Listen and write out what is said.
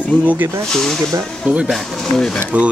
We will get back. We will get back. We'll be back. We'll be back. We'll